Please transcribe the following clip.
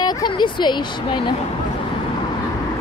Come this way, ich meine.